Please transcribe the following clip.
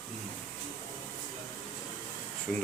সুন্দর।